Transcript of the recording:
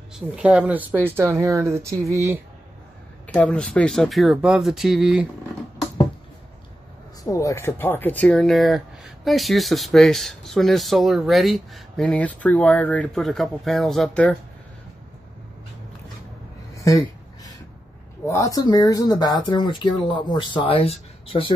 Some cabinet space down here under the TV. Cabinet space up here above the TV. Some little extra pockets here and there. Nice use of space. This one is solar ready, meaning it's pre-wired, ready to put a couple panels up there. Hey, lots of mirrors in the bathroom, which give it a lot more size, especially